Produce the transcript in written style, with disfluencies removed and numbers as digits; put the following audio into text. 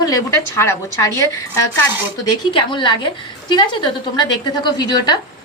লেবুটা ছাড়াবো, ছাড়িয়ে কাটবো, তো দেখি কেমন লাগে, ঠিক আছে? তো তোমরা দেখতে থাকো ভিডিওটা।